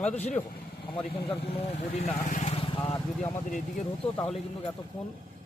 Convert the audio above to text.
বাংলাদেশেরই হবে, আমার এখানকার কোনো বডি না। আর যদি আমাদের এদিকের হতো তাহলে কিন্তু এতক্ষণ।